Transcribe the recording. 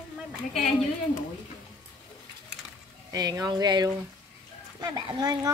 Mấy cái ở dưới nó nguội. Nè ngon ghê luôn. Mấy bạn ơi ngon.